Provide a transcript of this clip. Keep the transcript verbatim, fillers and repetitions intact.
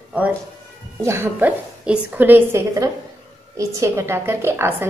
और यहाँ पर इस खुले हिस्से की तरफ इस छः को हटा करके आसन।